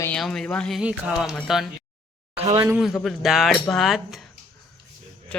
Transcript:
અહીંયા અમે વાહે અહીં ખાવામાં તન ખાવાનું હું ખબર, દાળ ભાત.